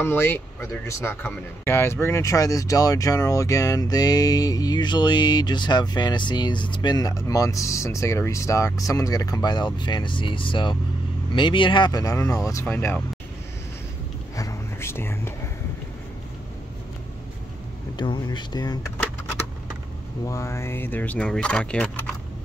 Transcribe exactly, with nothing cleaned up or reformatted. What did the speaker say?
I'm late or they're just not coming in. Guys, we're gonna try this Dollar General again. They usually just have fantasies. It's been months since they get a restock. Someone's gotta come by all the fantasies, so maybe it happened. I don't know. Let's find out. I don't understand. I don't understand why there's no restock here.